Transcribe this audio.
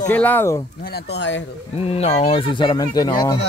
¿Qué lado? ¿No se le antoja eso? No, sinceramente no.